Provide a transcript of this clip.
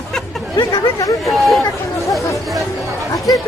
Venga, venga, venga, venga con nosotros. Aquí.